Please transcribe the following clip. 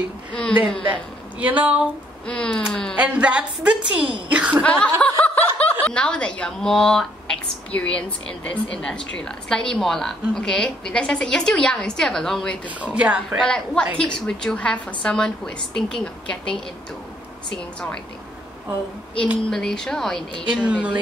Than that, you know? And that's the tea. Now that you are more experienced in this industry, lah, slightly more lah, okay? Let's just say you're still young, you still have a long way to go. Yeah, correct. But like, what tips would you have for someone who is thinking of getting into singing songwriting? Oh. In Malaysia or in Asia? In maybe?